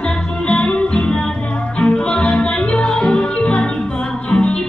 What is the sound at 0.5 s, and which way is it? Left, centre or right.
Music, left.